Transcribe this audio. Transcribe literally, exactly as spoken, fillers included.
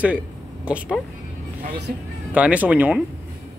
Cospa. Algo así. Cabernet Sauvignon.